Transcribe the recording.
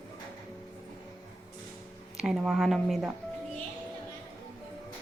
ఆయన వాహనం మీద.